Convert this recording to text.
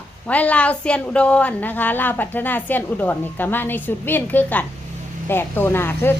หวยลาวเซียนอุดรนะคะ ลาวพัฒนาเซียนอุดรนี่ก็มาในชุดวินคือกัน แตกตัวหน้าคือ